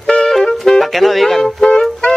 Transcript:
Para que no digan.